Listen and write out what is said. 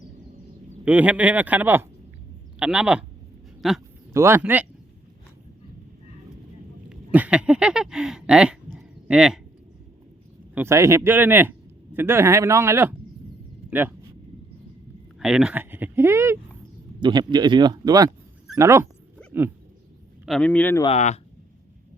ดูเห็บเห็บคันหรือเปล่า อาบน้ำเปล่า นะดูว่านี่ ไหน นี่ สงสัยเห็บเยอะเลยนี่เซนเดอร์หายไปน้องไงเร็ว เดี๋ยว ให้ไปหน่อย ดูเห็บเยอะสิดูว่านาลง เออไม่มีเลยนี่หว่า